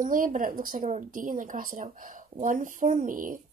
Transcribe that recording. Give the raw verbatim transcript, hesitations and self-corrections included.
Only, but it looks like I wrote a D and then crossed it out. One for me.